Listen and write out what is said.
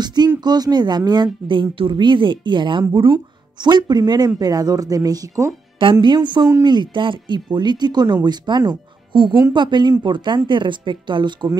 Agustín Cosme Damián de Iturbide y Aramburu fue el primer emperador de México. También fue un militar y político novohispano. Jugó un papel importante respecto a los comienzos.